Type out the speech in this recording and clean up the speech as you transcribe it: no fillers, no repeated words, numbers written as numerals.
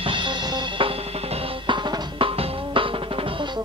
(no speech)